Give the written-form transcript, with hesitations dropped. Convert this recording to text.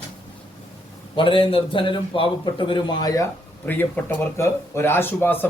വളരെ നിർധനരും പാവപ്പെട്ടവരുമായ പ്രിയപ്പെട്ടവർക്ക് ഒരാശ്വാസം.